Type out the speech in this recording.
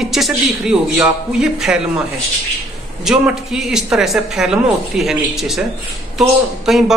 नीचे से दिख रही होगी आपको, ये फैलमा है। जो मटकी इस तरह से फैलमा होती है नीचे से, तो कई बार।